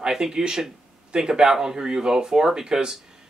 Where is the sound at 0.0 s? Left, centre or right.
Centre.